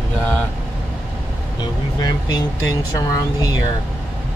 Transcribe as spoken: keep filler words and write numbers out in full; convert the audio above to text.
Uh, they're revamping things around here.